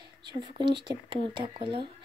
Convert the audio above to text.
Și am făcut niște puncte acolo.